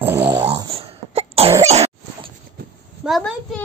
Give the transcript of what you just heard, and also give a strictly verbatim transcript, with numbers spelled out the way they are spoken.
Bye bye.